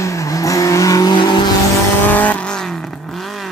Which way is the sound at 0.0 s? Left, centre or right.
Left.